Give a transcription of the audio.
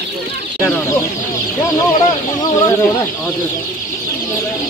हजुर।